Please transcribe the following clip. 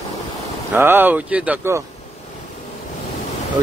Ah, ok, d'accord.